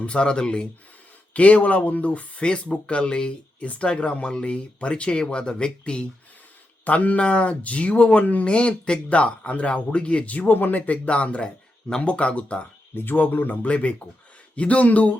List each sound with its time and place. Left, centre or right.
0.0 s speech: centre
1.3 s speech: left
6.8 s speech: left
13.1 s speech: left